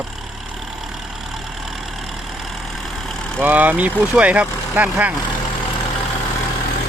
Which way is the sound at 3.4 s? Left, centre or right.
Right.